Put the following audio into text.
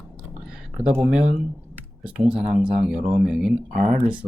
그러다 보면 그래서 동사는 항상 여러 명인 are를.